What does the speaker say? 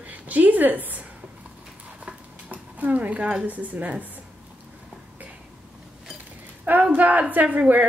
Jesus! Oh my god, this is a mess. Okay. Oh god, it's everywhere.